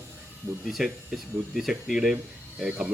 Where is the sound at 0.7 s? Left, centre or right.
Centre.